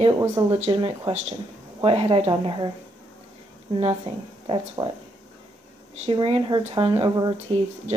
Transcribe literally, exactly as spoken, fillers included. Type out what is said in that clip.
It was a legitimate question. What had I done to her? Nothing, that's what. She ran her tongue over her teeth.